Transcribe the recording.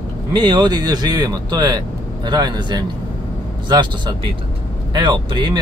Mi ovdje gdje živimo, to je raj na zemlji. Zašto sad pitate? Evo primjer.